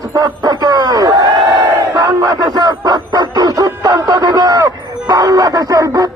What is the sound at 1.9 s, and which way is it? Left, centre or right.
Bow-wow, right.